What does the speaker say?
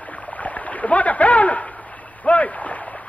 Levanta a perna! Vai!